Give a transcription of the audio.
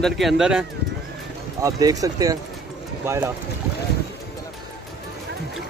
अंदर के अंदर हैं, आप देख सकते हैं बाहर।